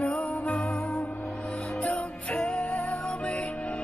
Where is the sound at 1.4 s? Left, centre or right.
Centre.